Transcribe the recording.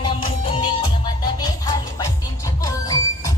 ఉంటుంది, కులమత భేదాలు పట్టించుకోవు.